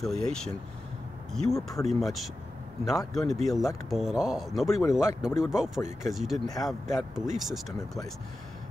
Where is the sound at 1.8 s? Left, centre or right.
Centre.